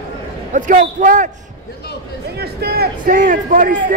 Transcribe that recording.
Let's go, Fletch! In your stance! Stance, buddy, stance!